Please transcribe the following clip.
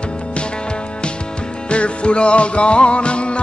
Their food all gone and